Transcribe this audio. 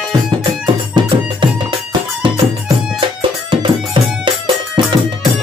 (no speech)